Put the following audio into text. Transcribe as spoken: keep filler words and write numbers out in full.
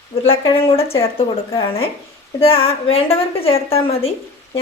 ഉരുളക്കിഴങ്ങ് കൂടെ ചേർത്ത് കൊടുക്കുകയാണ്. ഇത് വേണ്ടവർക്ക് ചേർത്താൽ മതി.